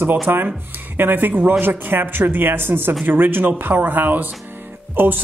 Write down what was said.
Of all time. And I think Roja captured the essence of the original powerhouse.